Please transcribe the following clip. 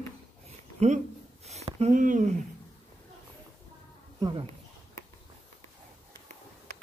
Makan.